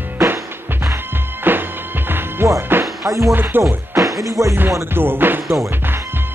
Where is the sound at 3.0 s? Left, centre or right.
Right.